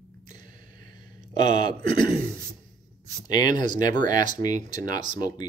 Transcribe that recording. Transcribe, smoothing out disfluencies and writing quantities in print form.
Ann has never asked me to not smoke